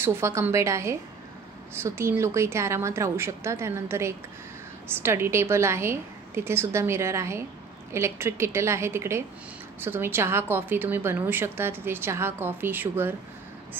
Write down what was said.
Sofa cum bed आहे. So तीन लोक इथे आरामात राहू शकतात. त्यानंतर एक स्टडी टेबल आहे, तिथे सुद्धा मिरर आहे. इलेक्ट्रिक किटल आहे तिकडे. सो तुम्ही चहा, कॉफी तुम्ही बनवू शकता तिथे, चहा, कॉफी, शुगर.